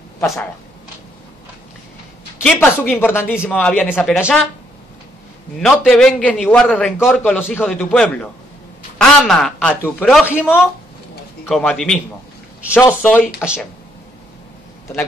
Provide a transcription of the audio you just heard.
Pasada. ¿Qué pasuk importantísimo había en esa perashá? No te vengues ni guardes rencor con los hijos de tu pueblo. Ama a tu prójimo como a ti mismo. Yo soy Hashem. ¿Están de